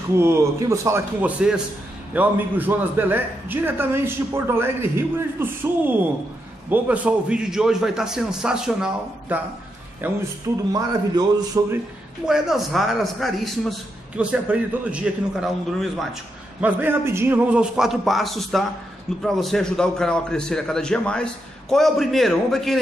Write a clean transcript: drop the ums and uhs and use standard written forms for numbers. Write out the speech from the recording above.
Quem vos fala aqui com vocês é o amigo Jonas Belé, diretamente de Porto Alegre, Rio Grande do Sul. Bom, pessoal, o vídeo de hoje vai estar sensacional, tá? É um estudo maravilhoso sobre moedas raras, raríssimas, que você aprende todo dia aqui no canal Mundo Numismático. Mas bem rapidinho, vamos aos quatro passos, tá? Para você ajudar o canal a crescer a cada dia mais. Qual é o primeiro? Vamos ver quem